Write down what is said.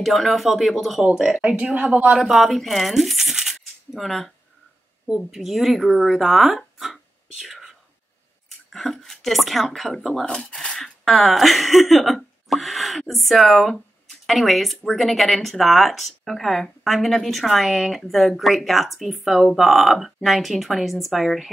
I don't know if I'll be able to hold it. I do have a lot of bobby pins. You wanna, we'll beauty guru that. Beautiful. Discount code below. So anyways, we're gonna get into that. Okay, I'm gonna be trying the Great Gatsby Faux Bob 1920s inspired.